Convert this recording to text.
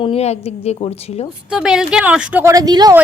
উনিও একদিক দিয়ে করছিল। সমস্ত বেলকে নষ্ট করে দিল।